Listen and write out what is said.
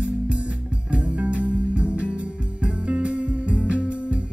(no speech)